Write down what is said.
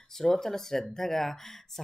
శ్రోతలు శ్రద్ధగా.